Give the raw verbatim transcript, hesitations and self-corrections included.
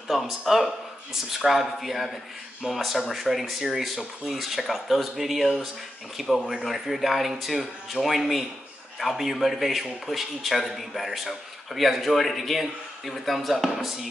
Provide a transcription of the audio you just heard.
Thumbs up and subscribe if you haven't. I'm on my summer shredding series, so please check out those videos and keep up with what we're doing. If you're dieting too, join me. I'll be your motivation. We'll push each other to be better. So hope you guys enjoyed it. Again, leave a thumbs up. I'll see you.